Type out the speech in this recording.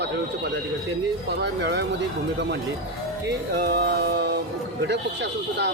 पातळीवरचे पदाधिकारी, त्यांनी परवा मेळाव्यामध्ये एक भूमिका मांडली की घटक पक्ष असून सुद्धा.